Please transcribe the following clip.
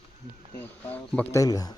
बघता येईल का?